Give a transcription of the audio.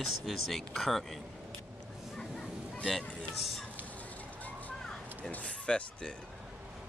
This is a curtain that is infested.